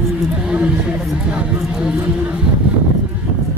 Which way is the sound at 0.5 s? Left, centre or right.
Centre.